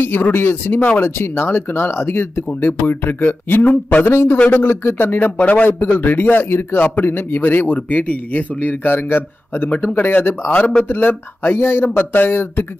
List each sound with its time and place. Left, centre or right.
0.0 s a man's voice: left
5.7 s a man's voice: left